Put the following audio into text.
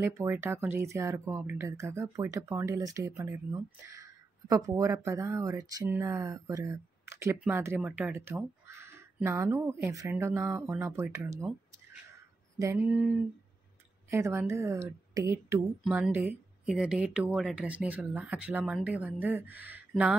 போயிட்டால் கொஞ்சம் ஈஸியாக இருக்கும் அப்படின்றதுக்காக போயிட்டு பாண்டியில் ஸ்டே பண்ணியிருந்தோம். அப்போ போகிறப்ப தான் ஒரு சின்ன ஒரு கிளிப் மாதிரி மட்டும் எடுத்தோம். நானும் என் ஃப்ரெண்டும் தான் ஒன்றா போயிட்டுருந்தோம். தென் இது வந்து டே 2 மண்டே. இது டே 2ஓட ட்ரெஸ்னே சொல்லலாம். ஆக்சுவலாக மண்டே வந்து நான்.